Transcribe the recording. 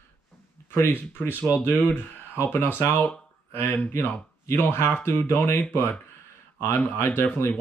Pretty swell dude helping us out. And you know, you don't have to donate, but I definitely